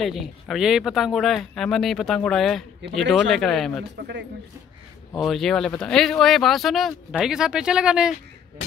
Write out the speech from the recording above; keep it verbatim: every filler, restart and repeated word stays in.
जी अब ये पतंग उड़ा है, अहमद ने ही पतंग उड़ाया है, ये डोर लेकर आया अहमद। और ये वाले पतंग, ए ओए बात सुन, ढाई के साथ पेचे लगाने।